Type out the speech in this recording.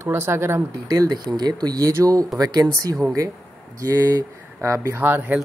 थोड़ा सा अगर हम डिटेल देखेंगे तो ये जो वैकेंसी होंगे ये बिहार हेल्थ।